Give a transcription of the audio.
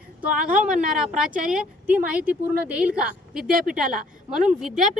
तो आघाव म्हणणारा प्राचार्य ती माहिती पूर्ण देईल का विद्यापीठाला? म्हणून विद्यापीठ.